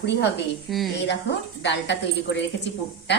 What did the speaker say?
হবে। এই দেখো ডালটা তৈরি করে রেখেছি, পুরটা।